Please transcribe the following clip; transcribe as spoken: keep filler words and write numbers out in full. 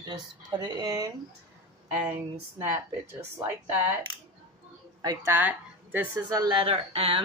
Just put it in and you snap it just like that. Like that. This is a letter M.